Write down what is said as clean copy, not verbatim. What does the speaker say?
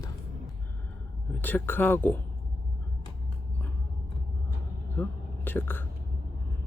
체크하고, 그래서 체크.